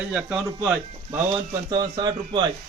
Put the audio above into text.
51 रुपये, 52, 55, 60 रुपये.